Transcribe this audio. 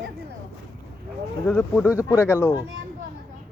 ওই যে পড়ে গেল।